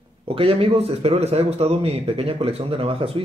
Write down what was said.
Ok amigos, espero les haya gustado mi pequeña colección de navajas suizas.